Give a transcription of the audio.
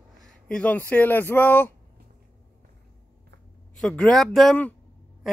is on sale as well. So grab them.